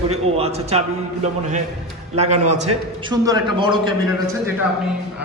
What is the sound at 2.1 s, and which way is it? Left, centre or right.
A man's voice, right.